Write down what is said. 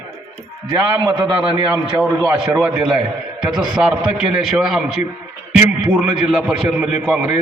ज्या मतदारांनी आमच्यावर जो आशीर्वाद दिलाय त्याचं सार्थक केल्याशिवाय आमची टीम पूर्ण जिल्हा परिषदमधली काँग्रेस.